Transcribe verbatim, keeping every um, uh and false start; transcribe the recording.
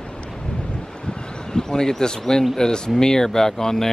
I wanna get this wind, uh, this mirror back on there.